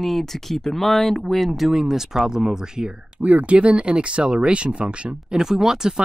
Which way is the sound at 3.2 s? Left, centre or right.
Right.